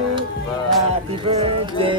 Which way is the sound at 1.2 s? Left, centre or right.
Right.